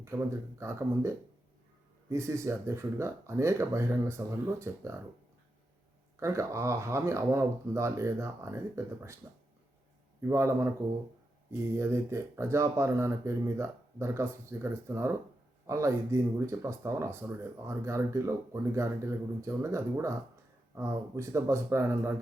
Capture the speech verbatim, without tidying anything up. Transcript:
ముఖ్యమంత్రి కాకముందే పిసిసి అధ్యక్షుడిగా అనేక బహిరంగ సభల్లో చెప్పారు. కనుక ఆ హామీ అమలవుతుందా లేదా అనేది పెద్ద ప్రశ్న. ఇవాళ మనకు ఈ ఏదైతే ప్రజాపాలన అనే పేరు మీద దరఖాస్తు స్వీకరిస్తున్నారో అలా దీని గురించి ప్రస్తావన అసలు లేదు. ఆరు గ్యారంటీలో కొన్ని గ్యారంటీల గురించే ఉన్నది. అది కూడా ఉచిత బస్సు ప్రయాణం లాంటి.